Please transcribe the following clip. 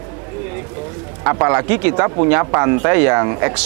Apalagi kita punya pantai yang